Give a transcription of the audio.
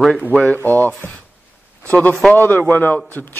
Great way off. So the father went out to